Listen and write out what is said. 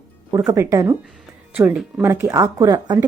ఉడకపెట్టాను. చూడండి, మనకి ఆకుకూర అంటే